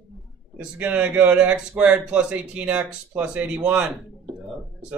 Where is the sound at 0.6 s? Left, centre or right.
Centre.